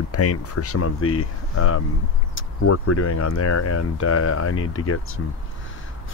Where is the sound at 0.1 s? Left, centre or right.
Left.